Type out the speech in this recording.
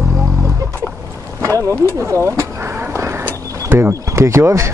Eu não vi isso, né? O que que houve?